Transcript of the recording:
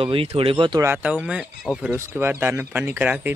तो अभी थोड़े बहुत उड़ाता हूँ मैं और फिर उसके बाद दाना पानी करा के।